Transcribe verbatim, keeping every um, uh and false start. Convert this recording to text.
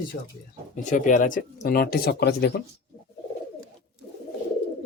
মিছুয়া pair আছে। তো নটটি শখ করা আছে দেখুন।